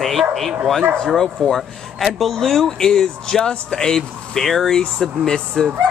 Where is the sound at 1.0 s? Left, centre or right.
Centre.